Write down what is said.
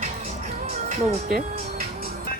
먹어볼게.